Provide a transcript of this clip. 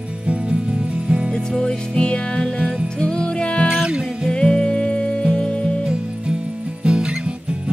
Îți voi fi alăturea mereu.